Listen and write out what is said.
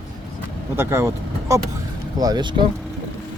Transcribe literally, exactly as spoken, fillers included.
Вот такая вот, оп, клавишка.